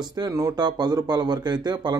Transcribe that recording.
వస్తే 110 రూపాయల వరకు అయితే.